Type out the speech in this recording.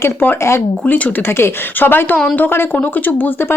একের পর এক গুলি ছুটতে থাকে। সবাই তো অন্ধকারে কোনো কিছু বুঝতে পারে।